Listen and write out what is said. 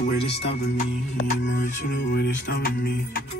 Way to stopping me, you the way to stopping me.